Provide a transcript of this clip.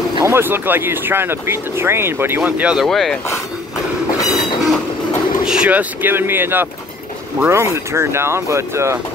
Almost looked like he was trying to beat the train, but he went the other way. Just giving me enough room to turn down, but.